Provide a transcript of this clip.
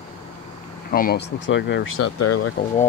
Almost looks like they were set there like a wall.